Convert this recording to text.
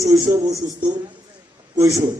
শৈশব ও সুস্থ কৈশোর।